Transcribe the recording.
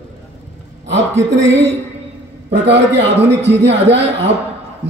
आप कितने ही प्रकार की आधुनिक चीजें आ जाए, आप।